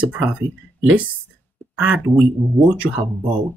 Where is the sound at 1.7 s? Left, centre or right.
Right.